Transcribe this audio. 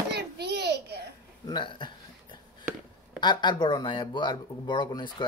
Big. না, আর বড় নাই আব্বু, আর বড় কোনো স্কোয়ার।